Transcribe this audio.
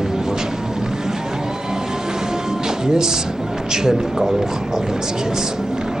Ես չեմ կարող առանց քեզ։